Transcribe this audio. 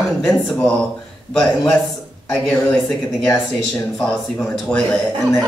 I'm invincible, but unless I get really sick at the gas station and fall asleep on the toilet, and then.